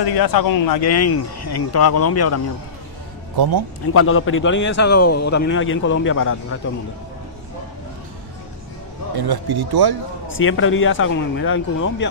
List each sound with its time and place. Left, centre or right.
0.0 s speech: left
3.3 s speech: right
3.9 s speech: left
9.1 s speech: right
10.2 s speech: left